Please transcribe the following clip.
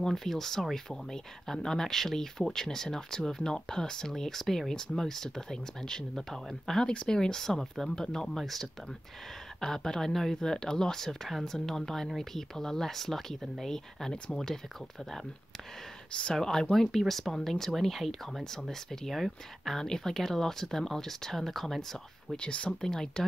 Feels sorry for me. I'm actually fortunate enough to have not personally experienced most of the things mentioned in the poem. I have experienced some of them, but not most of them. But I know that a lot of trans and non-binary people are less lucky than me, and it's more difficult for them. So I won't be responding to any hate comments on this video, and if I get a lot of them, I'll just turn the comments off, which is something I don't